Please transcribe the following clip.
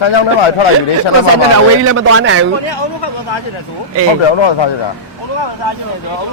စမ်းချောင်းထဲမှာထွက်လိုက်ပြီလေရှမ်း ကိုစတဲ့အဝေးကြီးလည်းမသွားနိုင်ဘူး။ ကိုနေအောင်တို့ကစားချင်တယ်ဆို အေး ဟုတ်တယ်အောင်တော့စားကြတာ။ အောင်တို့ကစားချင်တယ်ဆို။